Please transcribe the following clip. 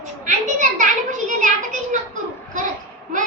आणि तिच्या दाण्यापाशी गेले, आता काहीच नको करू खरंच.